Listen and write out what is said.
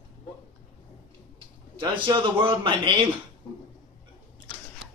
Don't show the world my name.